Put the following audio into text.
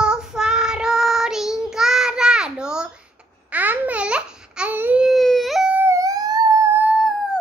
Faro ringkarado amele.